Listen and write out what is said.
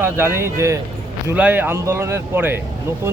জানি যে জুলাই আন্দোলনের পরে নতুন।